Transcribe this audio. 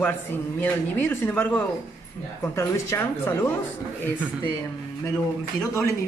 Jugar sin miedo al Nibiru, sin embargo, contra Luis Chang, saludos, me tiró doble Nibiru.